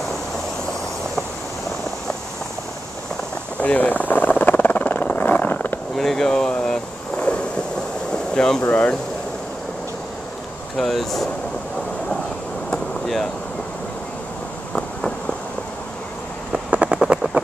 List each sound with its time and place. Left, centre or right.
3.5 s vehicle: left
5.9 s a sound: centre
7.2 s thunder: centre
8.4 s speech: centre
10.8 s speech: centre
14.7 s fireworks: centre
16.7 s a sound: right